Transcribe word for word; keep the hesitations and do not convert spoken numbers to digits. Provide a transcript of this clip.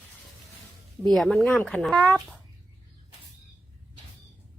เบี้ยมันงามขนาด